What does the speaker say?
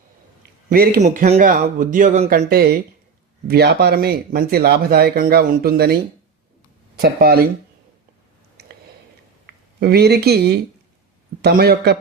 వీరికి ముఖ్యంగా ఉద్యోగం కంటే వ్యాపారమే మంచి లాభదాయకంగా ఉంటుందని చెప్పాలి. వీరికి తమ యొక్క